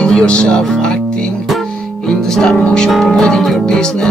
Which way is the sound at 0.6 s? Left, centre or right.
Centre.